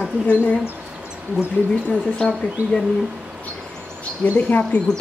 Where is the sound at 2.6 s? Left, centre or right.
Right.